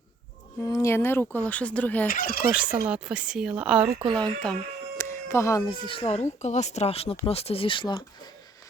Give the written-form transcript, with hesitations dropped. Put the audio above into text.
Ні, не рукола, щось друге. Також салат посіяла. А, рукола вон там. Погано зійшла рукола, страшно просто зійшла.